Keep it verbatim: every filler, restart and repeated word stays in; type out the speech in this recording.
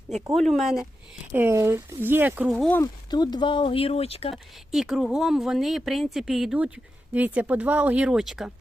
Еколь у мене. Е, є кругом, тут два огірочка, і кругом вони, в принципі, йдуть, дивіться, по два огірочка.